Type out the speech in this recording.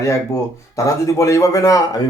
আঁকবো। তারা যদি বলে এইভাবে না, আমি।